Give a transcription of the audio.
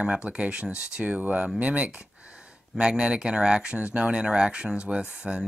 Applications to mimic magnetic interactions, known interactions with